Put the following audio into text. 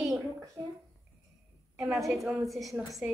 Broekje. Emma zit ondertussen nog steeds.